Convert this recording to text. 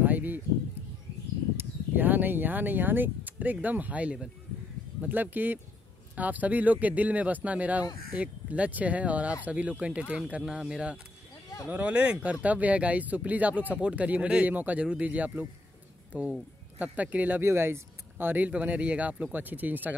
भाई भी यहाँ नहीं, यहाँ नहीं, यहाँ नहीं, अरे एकदम हाई लेवल। मतलब कि आप सभी लोग के दिल में बसना मेरा एक लक्ष्य है और आप सभी लोग को एंटरटेन करना मेरा चलो रोलिंग। कर्तव्य है guys. So please आप लोग सपोर्ट करिए मुझे, ये मौका ज़रूर दीजिए आप लोग। तो तब तक के लिए love you guys, और रील पे बने रहिएगा, आप लोग को अच्छी अच्छी इंस्टाग्राम।